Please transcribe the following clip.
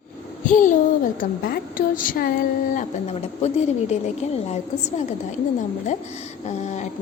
Hello, welcome back to our channel. അപ്പം നമ്മുടെ പുതിയൊരു വീഡിയോയിലേക്ക് എല്ലാവർക്കും സ്വാഗതം. ഇന്ന് നമ്മൾ